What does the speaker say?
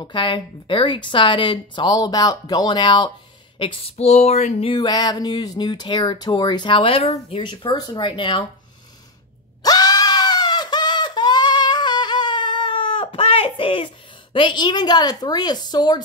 Okay? Very excited. It's all about going out, exploring new avenues, new territories. However, here's your person right now. Pisces! They even got a Three of Swords.